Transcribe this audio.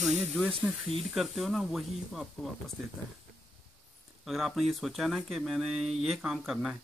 ये जो इसमें फीड करते हो ना, वही आपको वापस देता है। अगर आपने ये सोचा ना कि मैंने ये काम करना है।